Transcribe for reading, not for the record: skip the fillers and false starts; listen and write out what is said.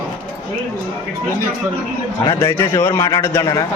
అన్న దయచేసి ఎవరు మాట్లాడొద్దండి అన్న.